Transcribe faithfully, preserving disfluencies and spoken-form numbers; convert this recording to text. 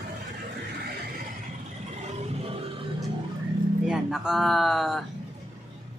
Ayan, naka